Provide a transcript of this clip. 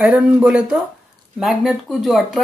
Iron बोले तो magnet को जो अट्रैक्ट।